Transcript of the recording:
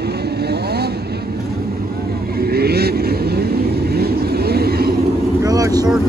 Good luck sorting.